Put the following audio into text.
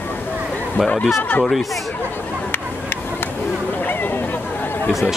by all these tourists. It's a